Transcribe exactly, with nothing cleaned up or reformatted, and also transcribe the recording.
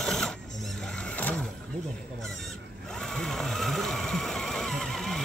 왜냐면 형이 모두 한번 바꿔봐라고. 모두 좀 많이 들어요.